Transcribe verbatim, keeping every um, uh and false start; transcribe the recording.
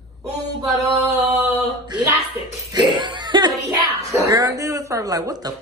Un paro elastic. Yeah. Girl, he was probably like, what the